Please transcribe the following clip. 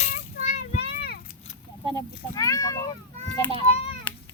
Kaya nabutan ng kalaan.